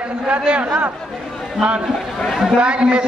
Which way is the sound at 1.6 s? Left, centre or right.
Centre.